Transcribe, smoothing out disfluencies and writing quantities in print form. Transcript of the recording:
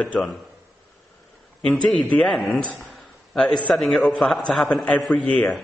Done. Indeed, the end is setting it up to happen every year.